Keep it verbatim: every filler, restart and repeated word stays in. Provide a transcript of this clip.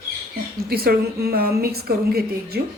मिसळून मिक्स करून घेते एकजीव.